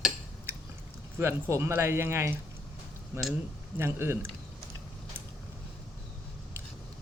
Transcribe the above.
เฟื่อนขมอะไรยังไง เหมือนอย่างอื่น